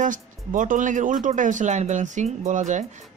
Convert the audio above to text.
Just বটলনেকের উল্টোটাই হচ্ছে line balancing বলা যায়।